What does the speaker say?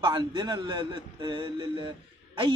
عندنا اي.